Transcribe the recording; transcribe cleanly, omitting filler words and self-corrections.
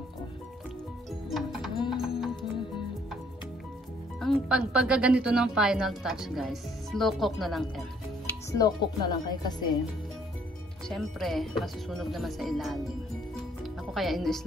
Ko. Ang paggaganito ng final touch, guys, slow cook na lang eh. Slow cook na lang kayo kasi syempre masusunog naman sa ilalim. Ako kaya.